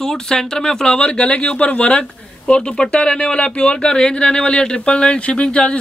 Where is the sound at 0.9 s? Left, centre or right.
Left.